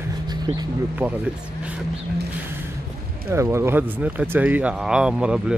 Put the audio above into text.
Qui me parlait. ايوا وهاد الزنيقه حتى هي عامرة.